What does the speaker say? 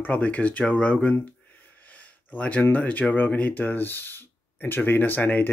Probably because Joe Rogan, the legend that is Joe Rogan, he does intravenous NAD.